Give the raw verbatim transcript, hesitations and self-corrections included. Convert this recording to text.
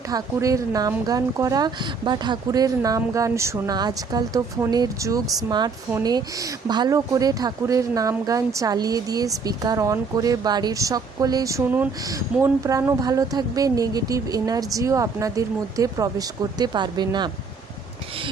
ঠাকুরের নাম গান করা বা ঠাকুরের নাম গান শোনা। আজকাল তো ফোনের যুগ, স্মার্টফোনে ভালো করে ঠাকুরের নাম গান চালিয়ে দিয়ে স্পিকার অন করে বাড়ির সকলেই শুনুন, মন প্রাণও ভালো থাকবে, নেগেটিভ এনার্জিও আপনাদের মধ্যে প্রবেশ করতে পারবে না।